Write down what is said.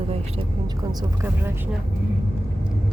25, końcówka września.